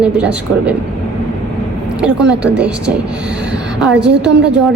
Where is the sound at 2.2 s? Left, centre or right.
Right.